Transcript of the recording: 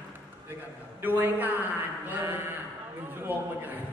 ด้วยกันครับ ด้วยกัน ก็1 ชั่วโมงเหมือนกัน